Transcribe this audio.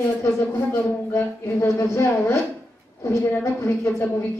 Batoza kubungabunga ibibondo byabo, kubirera no kubigeza mu.